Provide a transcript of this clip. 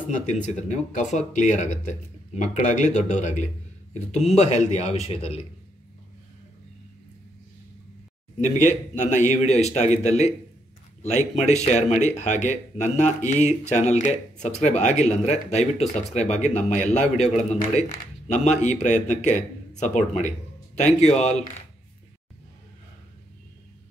ತಿನ್ನಿಸಿದ್ರೆ ನೀವು ಕಫ ಕ್ಲಿಯರ್ ಆಗುತ್ತೆ, ಮಕ್ಕಳಾಗಲಿ ದೊಡ್ಡವರಾಗಲಿ. ಇದು ತುಂಬ ಹೆಲ್ದಿ ಆ ವಿಷಯದಲ್ಲಿ. ನಿಮಗೆ ನನ್ನ ಈ ವಿಡಿಯೋ ಇಷ್ಟ ಆಗಿದ್ದಲ್ಲಿ ಲೈಕ್ ಮಾಡಿ, ಶೇರ್ ಮಾಡಿ. ಹಾಗೆ ನನ್ನ ಈ ಚಾನಲ್ಗೆ ಸಬ್ಸ್ಕ್ರೈಬ್ ಆಗಿಲ್ಲ ಅಂದರೆ ದಯವಿಟ್ಟು ಸಬ್ಸ್ಕ್ರೈಬ್ ಆಗಿ ನಮ್ಮ ಎಲ್ಲ ವಿಡಿಯೋಗಳನ್ನು ನೋಡಿ ನಮ್ಮ ಈ ಪ್ರಯತ್ನಕ್ಕೆ ಸಪೋರ್ಟ್ ಮಾಡಿ. Thank you all.